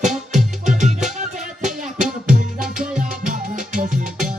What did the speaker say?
কবিরা বেঁচে এখন পইরাছে অভাব রাক্ষসী।